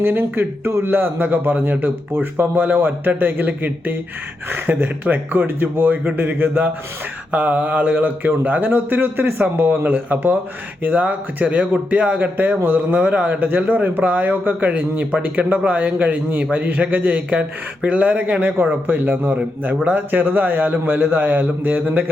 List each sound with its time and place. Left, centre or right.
0.0 s a man's voice: right